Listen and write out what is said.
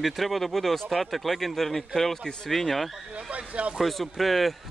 Bi trebao da bude ostatak legendarnih kreolskih svinja koje su pre